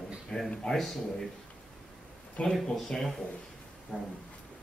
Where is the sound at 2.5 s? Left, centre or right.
Centre.